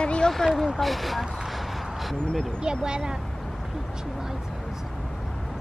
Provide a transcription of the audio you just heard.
You're going in goal first. In the middle? Yeah, where that peachy light is.